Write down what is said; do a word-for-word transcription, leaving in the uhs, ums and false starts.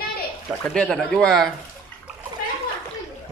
Kat kedai tak nak jual.